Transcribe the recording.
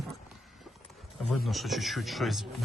Видно, що чуть-чуть щось.